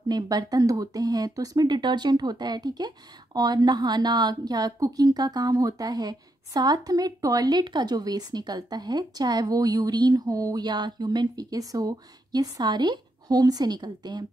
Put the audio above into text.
अपने बर्तन धोते हैं तो उसमें डिटर्जेंट होता है, ठीक है, और नहाना या कुकिंग का काम होता है, साथ में टॉयलेट का जो वेस्ट निकलता है, चाहे वो यूरिन हो या ह्यूमन फीकेस हो, ये सारे होम से निकलते हैं।